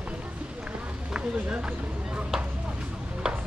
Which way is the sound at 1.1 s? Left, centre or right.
Right.